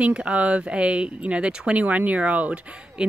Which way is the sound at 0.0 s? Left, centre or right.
Centre.